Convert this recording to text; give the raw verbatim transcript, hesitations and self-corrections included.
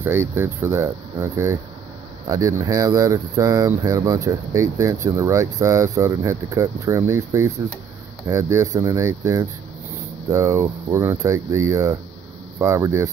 Eighth inch for that, okay. I didn't have that at the time. Had a bunch of eighth inch in the right size, so I didn't have to cut and trim these pieces. Had this in an eighth inch. So we're gonna take the uh, fiber disc.